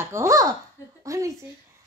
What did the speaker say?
हो। अनि चाहिँ।